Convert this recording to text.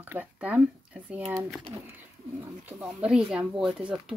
Vettem, ez ilyen, nem tudom, régen volt ez a.